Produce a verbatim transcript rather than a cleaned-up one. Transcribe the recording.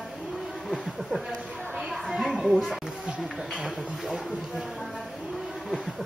Den groß. Da hat er gut aufgerichtet.